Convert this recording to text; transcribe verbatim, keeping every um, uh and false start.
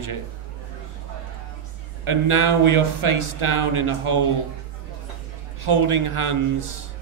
It. And now we are face down in a hole, holding hands.